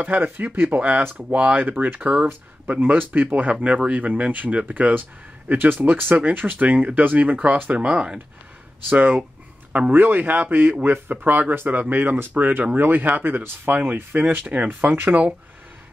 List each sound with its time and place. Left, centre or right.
0.1 s speech: right
2.0 s speech: right
2.8 s speech: right
7.7 s speech: right
8.9 s speech: right